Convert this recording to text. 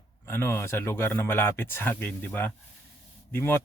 Ano, sa lugar na malapit sa akin, di ba? Di mo.